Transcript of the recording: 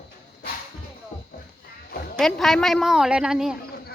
เห็นไฟไหม้หม้อแล้วนะเนี่ย